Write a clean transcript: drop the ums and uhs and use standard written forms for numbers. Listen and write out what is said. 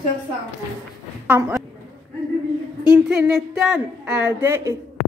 Çox sağ olun. Amma internetdən əldə.